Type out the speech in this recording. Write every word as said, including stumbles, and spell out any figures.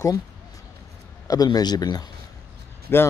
قبل ما يجيب لنا. دائما.